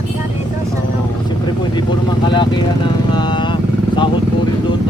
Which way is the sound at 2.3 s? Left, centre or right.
Centre.